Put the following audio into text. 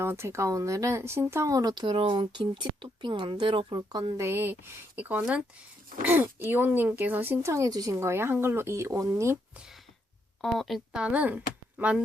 제가 오늘은 신청으로 들어온 김치 토핑 만들어 볼 건데 이거는 이호님께서 신청해 주신 거예요. 한글로 이호님. 일단은.